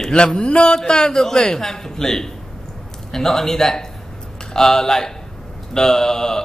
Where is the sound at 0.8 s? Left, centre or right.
Centre.